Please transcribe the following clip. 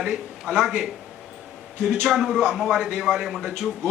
అలాగే తిరుచానూరు అమ్మవారి దేవాలయం ఉండొచ్చు.